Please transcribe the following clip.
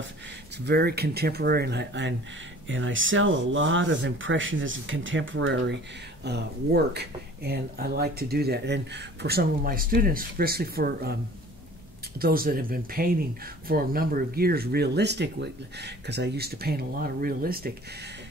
It's very contemporary, and I sell a lot of Impressionist and contemporary work, and I like to do that. And for some of my students, especially for those that have been painting for a number of years, realistic, because I used to paint a lot of realistic,